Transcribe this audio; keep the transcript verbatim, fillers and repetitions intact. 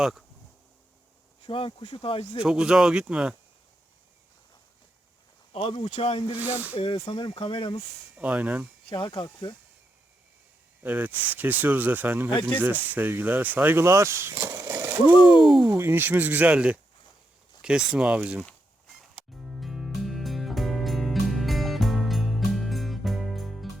Bak. Şu an kuşu taciz ettim. Çok uzağa gitme. Abi uçağı indireceğim. Ee, sanırım kameramız Aynen. şaha kalktı. Evet, kesiyoruz efendim. Hepinize Hayır, kesme. sevgiler, saygılar. Uuu, inişimiz güzeldi. Kestim abicim.